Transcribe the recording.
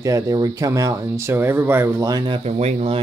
That they would come out, and so everybody would line up and wait in line.